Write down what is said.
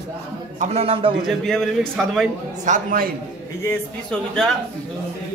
আপনার নামটা বলুন। DJ BM remix 7 mile. 7 mile. DJ SP Sabita.